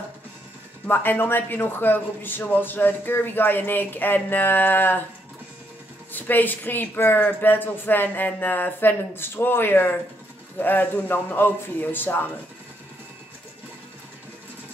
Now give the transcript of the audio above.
En dan heb je nog groepjes zoals de Kirby Guy en ik en Space Creeper, Battlefan en Phantom Destroyer doen dan ook video's samen.